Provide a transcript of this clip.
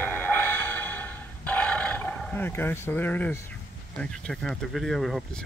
Alright guys, so there it is. Thanks for checking out the video. We hope this